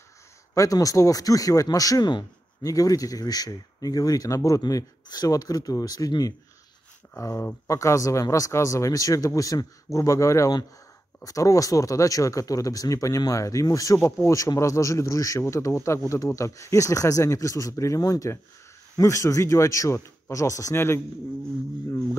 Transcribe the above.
Поэтому слово «втюхивать машину», не говорите этих вещей, не говорите. Наоборот, мы все в открытую с людьми показываем, рассказываем. Если человек, допустим, грубо говоря, он второго сорта, да, человек, который, допустим, не понимает, ему все по полочкам разложили, дружище, вот это вот так, вот это вот так. Если хозяин не присутствует при ремонте, мы все, видеоотчет, пожалуйста, сняли.